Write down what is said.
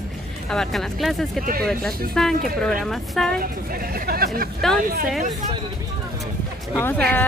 Abarcan las clases, qué tipo de clases dan, qué programas hay. Entonces, vamos a